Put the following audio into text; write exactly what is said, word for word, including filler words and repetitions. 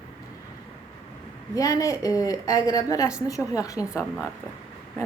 Yəni e, əqrəblər əslində çox yaxşı insanlardır. Mən